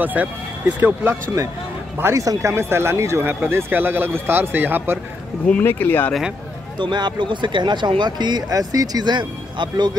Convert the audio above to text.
है। इसके उपलक्ष्य में भारी संख्या में सैलानी जो है प्रदेश के अलग अलग विस्तार से यहाँ पर घूमने के लिए आ रहे हैं। तो मैं आप लोगों से कहना चाहूँगा कि ऐसी चीज़ें आप लोग।